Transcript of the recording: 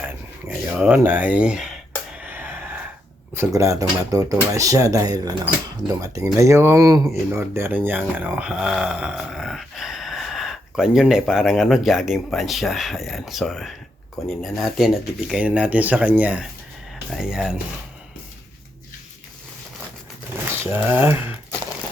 Ngayon ay siguradong matutuwa siya dahil ano, dumating na yung in-order niyang ano, kuwan yun eh, parang ano, jogging pants siya. Ayan, so kunin na natin at ibigay na natin sa kanya. Ayan. Ito na siya.